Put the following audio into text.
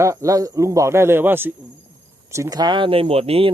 และลุงบอกได้เลยว่า สินค้าในหมวดนี้